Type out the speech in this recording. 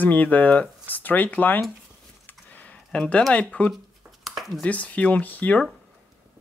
Me the straight line, and then I put this film here.